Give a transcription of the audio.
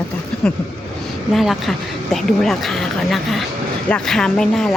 นะคะ น่ารักค่ะ แต่ดูราคาเขานะคะ ราคาไม่น่า